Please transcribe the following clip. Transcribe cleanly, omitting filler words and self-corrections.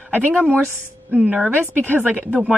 I think I'm more nervous because like the one